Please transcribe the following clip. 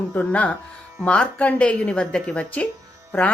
ఉంటున్న మార్కండేయుని వద్దకి వచ్చి.